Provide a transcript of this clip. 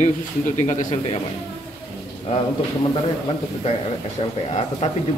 Ini khusus untuk tingkat SLTA, Pak? Untuk sementara untuk kita SLTA, tetapi juga.